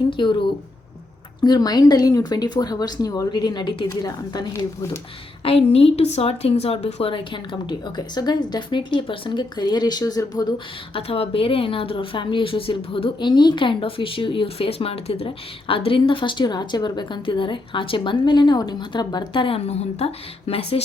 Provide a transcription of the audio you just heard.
ಇವ್ರ ಮೈಂಡಲ್ಲಿ ನೀವು 24 ಅವರ್ಸ್ ನೀವು ಆಲ್ರೆಡಿ ನಡೀತಿದ್ದೀರಾ ಅಂತಲೇ ಹೇಳ್ಬೋದು. "I need to sort things out before I can come to." Okay, so guys, definitely ಈ ಪರ್ಸನ್ಗೆ ಕರಿಯರ್ ಇಶ್ಯೂಸ್ ಇರ್ಬೋದು ಅಥವಾ ಬೇರೆ ಏನಾದರೂ ಅವ್ರ ಫ್ಯಾಮಿಲಿ ಇಶ್ಯೂಸ್ ಇರ್ಬೋದು. Any kind of issue ಇವ್ರು ಫೇಸ್ ಮಾಡ್ತಿದ್ರೆ ಅದರಿಂದ ಫಸ್ಟ್ ಇವ್ರು ಆಚೆ ಬರಬೇಕಂತಿದ್ದಾರೆ. ಆಚೆ ಬಂದ ಮೇಲೇ ಅವ್ರು ನಿಮ್ಮ ಹತ್ರ ಬರ್ತಾರೆ ಅನ್ನೋವಂಥ ಮೆಸೇಜ್.